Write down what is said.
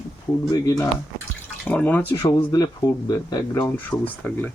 ফুটবে কি না, আমার মনে হচ্ছে সবুজ দিলে ফুটবে, ব্যাকগ্রাউন্ড সবুজ থাকলে।